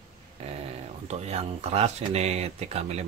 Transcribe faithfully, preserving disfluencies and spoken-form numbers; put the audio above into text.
Eh, untuk yang keras ini tiga milimeter.